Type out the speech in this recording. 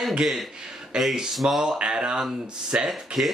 Get a small add-on set kit.